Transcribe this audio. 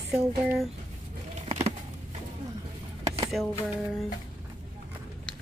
Silver, silver.